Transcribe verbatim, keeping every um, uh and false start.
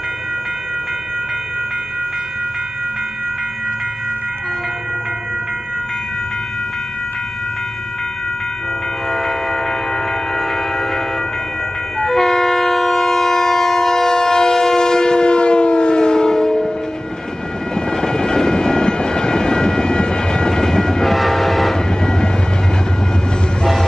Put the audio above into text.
(no speech)